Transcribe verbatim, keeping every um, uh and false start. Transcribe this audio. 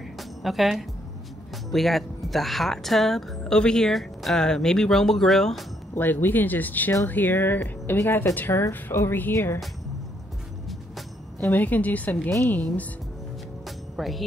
Okay. We got the hot tub over here. Uh, maybe Rome will grill. Like, we can just chill here. And we got the turf over here. And we can do some games right here.